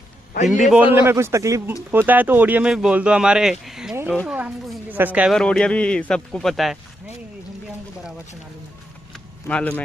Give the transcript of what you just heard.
हिंदी बोलने में कुछ तकलीफ होता है तो ओडिया में भी बोल दो, हमारे नहीं, वो हमको हिंदी सब्सक्राइबर ओडिया भी सबको पता है। नहीं, हिंदी हमको बराबर से मालूम है। मालूम है।